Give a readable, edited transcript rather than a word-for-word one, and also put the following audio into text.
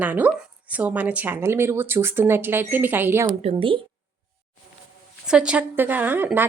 So మన channel మీరు చూస్తున్నట్లయితే మీకు ఐడియా ఉంటుంది. సో చక్కగా నా